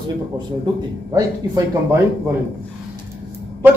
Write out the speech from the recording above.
Proportional to A, right? If I combine 1 and 2. But